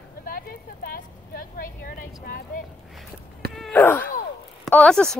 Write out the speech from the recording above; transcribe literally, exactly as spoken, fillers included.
Imagine if the bass jumps right here and I grab it. Oh, that's a